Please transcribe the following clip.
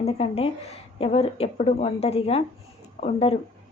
ఎందుకంటే ఎవరు ఎప్పుడు ఒంటరిగా ఉండరు.